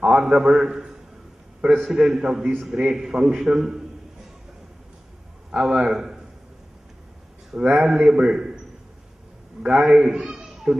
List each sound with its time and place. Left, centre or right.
0.0 s a sound: centre
1.8 s a man's voice: centre
5.5 s a man's voice: centre
7.7 s a man's voice: centre
9.6 s a man's voice: centre
10.0 s a sound: centre